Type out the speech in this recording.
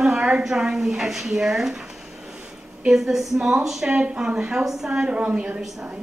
On our drawing we have here, is the small shed on the house side or on the other side?